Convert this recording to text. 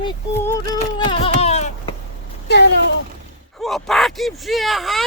Kurwa! Tero! Chłopaki przyjechali!